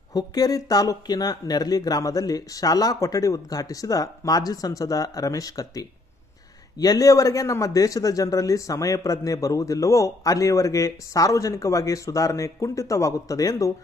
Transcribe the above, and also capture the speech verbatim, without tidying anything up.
ಹುಕ್ಕೇರಿ ತಾಲೂಕಿನ ನೆರ್ಲಿ ಗ್ರಾಮದಲ್ಲಿ ಶಾಲಾ ಕೊಠಡಿ ಉದ್ಘಾಟಿಸಿದ ಮಾಜಿ ಸಂಸದ ರಮೇಶ್ ಕತ್ತಿ. ಎಲ್ಲಿಯವರೆಗೆ ನಮ್ಮ ದೇಶದ ಜನರಲ್ಲಿ ಸಮಯ ಪ್ರಜ್ಞೆ ಬರುವುದಿಲ್ಲವೋ ಅಲ್ಲಿಯವರೆಗೆ ಸಾರ್ವಜನಿಕವಾಗಿ ಸುಧಾರಣೆ ಕುಂಠಿತವಾಗುತ್ತದೆ ಎಂದು.